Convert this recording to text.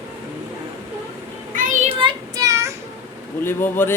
বলি বাবারে।